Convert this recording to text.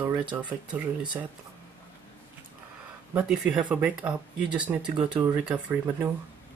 Storage or factory reset. But if you have a backup, you just need to go to recovery menu.